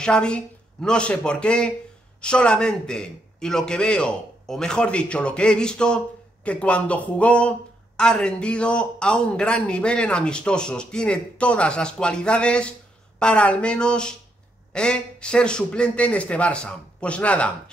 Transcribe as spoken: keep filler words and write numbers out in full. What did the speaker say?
Xavi, no sé por qué, solamente, y lo que veo, o mejor dicho, lo que he visto, que cuando jugó ha rendido a un gran nivel en amistosos, tiene todas las cualidades para al menos eh, ser suplente en este Barça. Pues nada.